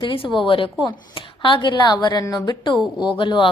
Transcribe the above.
ತಿಳಿಸುವವರೆಗೂ ಹಾಗೆಲ್ಲ ಅವರನ್ನು ಬಿಟ್ಟು ಹೋಗಲು.